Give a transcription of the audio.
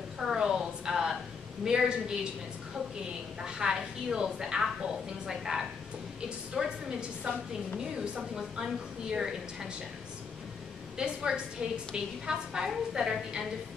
Pearls, marriage engagements, cooking, the high heels, the apple, things like that. It distorts them into something new, something with unclear intentions. This work takes baby pacifiers that are at the end of